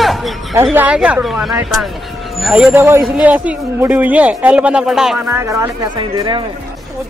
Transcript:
ऐसे आया क्या? तुड़वाना है टांग। ये देखो इसलिए ऐसी मुड़ी हुई है, एल बना पड़ा है। घर वाले पैसा ही दे रहे हैं हमें।